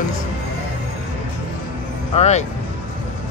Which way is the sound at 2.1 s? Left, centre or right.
Left.